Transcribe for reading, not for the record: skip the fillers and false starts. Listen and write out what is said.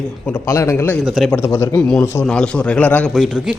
போன்ற பல இடங்களில் இந்த திரைப்படத்தை பொறுத்த வரைக்கும் 3 ஷோ 4 ஷோ ரெகுலராக போயிட்டுருக்கு.